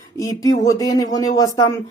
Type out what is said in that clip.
І півгодини вони у вас там.